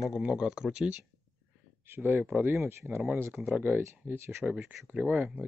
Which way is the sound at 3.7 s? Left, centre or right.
Right.